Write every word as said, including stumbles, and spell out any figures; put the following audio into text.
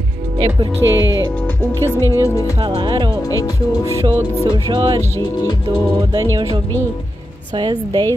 É porque o que os meninos me falaram é que o show do Seu Jorge e do Daniel Jobim só é às dez.